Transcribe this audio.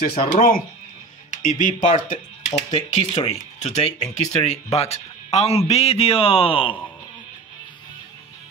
Cesar Ron y be part of the history today in history, but on video.